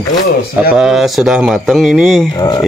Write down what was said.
Apa sudah mateng ini?